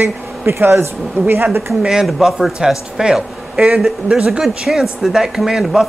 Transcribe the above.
Because we had the command buffer test fail. And there's a good chance that that command buffer